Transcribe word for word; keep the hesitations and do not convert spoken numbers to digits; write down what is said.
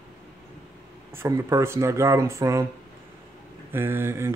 from the person I got them from, and, and